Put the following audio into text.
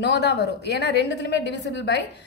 No தான் வரும். ஏன்னா ரெண்டுத்துலையுமே டிவிசிபிள் பை.